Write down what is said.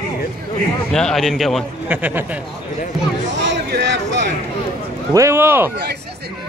No, I didn't get one. All of you have fun. We will.